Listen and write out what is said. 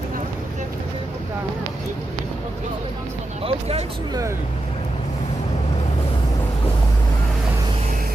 Oh, kijk zo leuk.